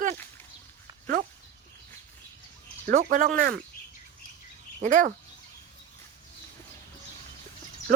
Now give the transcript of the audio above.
ขึ้น ลุก ลุกไปลงน้ำ นี่เร็ว